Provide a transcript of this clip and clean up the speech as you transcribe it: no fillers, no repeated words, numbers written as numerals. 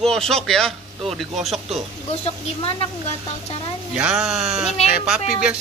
Gosok ya, tuh digosok tuh. Gosok gimana? Aku nggak tahu caranya. Ya, ini kayak papi biasa.